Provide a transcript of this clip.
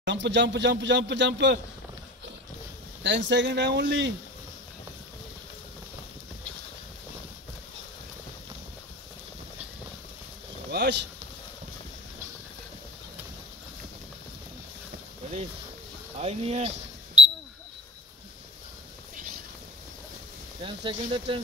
Jump jump jump jump jump. 10 second है only. शाबाश। Ready? आई नहीं है। 10 सेकंड है, 10।